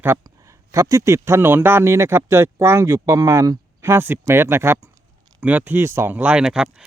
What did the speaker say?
ครับที่ติดถนนด้านนี้นะครับ จะกว้างอยู่ประมาณ 50 เมตรนะครับ เนื้อที่ 2 ไร่นะครับ